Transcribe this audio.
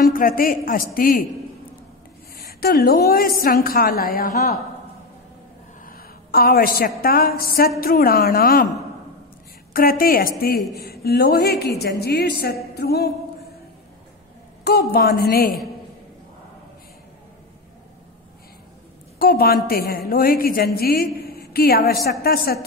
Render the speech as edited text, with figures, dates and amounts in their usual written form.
कृते अस्ति। तो लोह श्रृंखलायाः आवश्यकता शत्रूणां कृते अस्ति। लोहे की जंजीर शत्रुओं को बांधने को बांधते हैं। लोहे की जंजीर की आवश्यकता शत्रु।